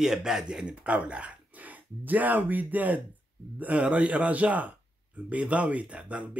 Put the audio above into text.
بعد يعني بقاو الآخر. جا وداد رجاء البيضاوي تاع دار.